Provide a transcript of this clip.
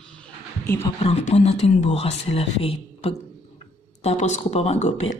Ipaprank po natin bukas sila Faith. Pag tapos ko pa magupit.